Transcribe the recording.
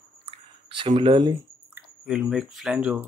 Similarly, we'll make flange